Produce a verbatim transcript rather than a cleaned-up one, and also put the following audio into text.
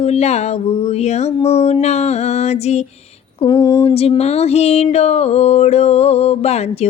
ઝુલાવું યમુનાજી. કુંજમાં હિંડોળો બાંધ્યો.